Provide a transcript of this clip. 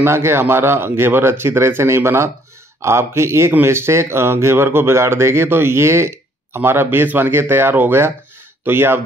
ना कि हमारा घेवर अच्छी तरह से नहीं बना, आपकी एक मिस्टेक घेवर को बिगाड़ देगी। तो ये हमारा बेस बन के तैयार हो गया। तो ये आप।